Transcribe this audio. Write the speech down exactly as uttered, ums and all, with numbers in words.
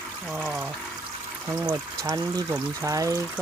ก็ ทั้งหมดชั้นที่ผมใช้